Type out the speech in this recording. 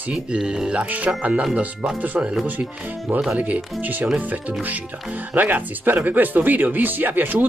Si lascia andando a sbattere sull'anello così, in modo tale che ci sia un effetto di uscita. Ragazzi, spero che questo video vi sia piaciuto.